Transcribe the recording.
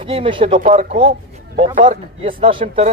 Cofnijmy się do parku, bo park jest naszym terenem.